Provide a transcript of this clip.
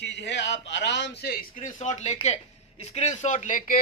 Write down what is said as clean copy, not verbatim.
चीज है, आप आराम से स्क्रीनशॉट लेके।